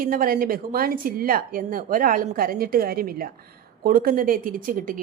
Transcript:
എന്നെ ബഹുമാനിച്ചില്ല എന്ന് ഒരാളും കരഞ്ഞിട്ട് കാര്യമില്ല. കൊടുക്കുന്നതേ തിരിച്ചു കിട്ടുകയുള്ളൂ.